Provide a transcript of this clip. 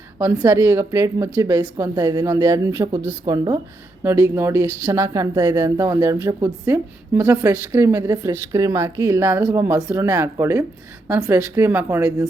ಒಂದು ಸಾರಿ ಈಗ ಪ್ಲೇಟ್ ಮುಚ್ಚಿ ಬೇಯಿಸ್ಕೊತಾ ಇದ್ದೀನಿ. ಒಂದು 2 ನಿಮಿಷ ಕುದಿಸ್ಕೊಂಡು ನೋಡಿ. ಈಗ ನೋಡಿ ಎಷ್ಟು ಚೆನ್ನಾಗಿ ಕಾಣ್ತಾ ಇದೆ ಅಂತ. ಒಂದು 2 ನಿಮಿಷ ಕುದಿಸಿ, ನಿಮ್ಮ ಹತ್ರ ಫ್ರೆಶ್ ಕ್ರೀಮ್ ಇದ್ದರೆ ಫ್ರೆಶ್ ಕ್ರೀಮ್ ಹಾಕಿ, ಇಲ್ಲ ಅಂದರೆ ಸ್ವಲ್ಪ ಮೊಸರನ್ನೇ ಹಾಕ್ಕೊಳ್ಳಿ. ನಾನು ಫ್ರೆಶ್ ಕ್ರೀಮ್ ಹಾಕ್ಕೊಂಡಿದ್ದೀನಿ.